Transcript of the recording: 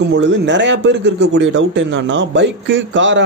பொழுது நிறைய பேருக்கு இருக்கக்கூடிய டவுட் என்னன்னா, பைக்கு கார்.